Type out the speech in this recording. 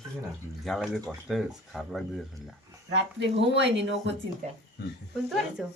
জ্বালাইলে কষ্ট হয়ে গেছে, খারাপ লাগছে শরীরে। রাত্রে ঘুম হয়নি নৌকোর চিন্তা, বুঝতে পারছো?